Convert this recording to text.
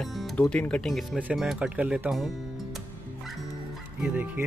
2-3 cutting इसमें से मैं कट कर लेता हूँ। ये देखिए।